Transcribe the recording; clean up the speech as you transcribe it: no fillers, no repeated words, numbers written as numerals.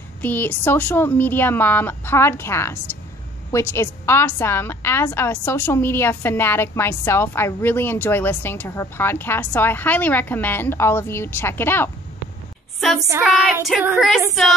The Social Media Mom Podcast, which is awesome. As a social media fanatic myself, I really enjoy listening to her podcast, so I highly recommend all of you check it out. Subscribe to Crystal!